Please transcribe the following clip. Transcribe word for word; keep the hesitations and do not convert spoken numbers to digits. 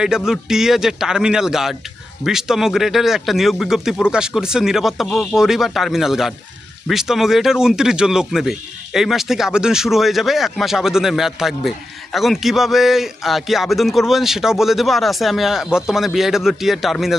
BIWTA যে terminal guard, বিশতম গ্রেডের একটা নিয়োগ বিজ্ঞপ্তি প্রকাশ করেছে। নিরাপত্তা প্রহরী বা টার্মিনাল গার্ড, বিশতম গ্রেডের উনত্রিশ জন লোক নেবে। এই মাস থেকে আবেদন শুরু হয়ে যাবে, এক মাস আবেদনের মেয়াদ থাকবে। এখন কিভাবে কি আবেদন করবেন সেটাও বলে দেবো। আর আছে আমি বর্তমানে বিআইডব্লিউটিএ টার্মিনাল।